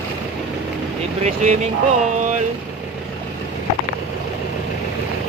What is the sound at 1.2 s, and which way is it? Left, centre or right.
Speech, right.